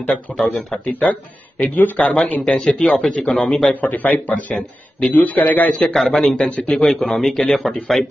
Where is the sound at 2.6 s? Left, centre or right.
Centre.